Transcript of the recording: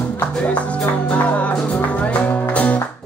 Faces come out of the rain.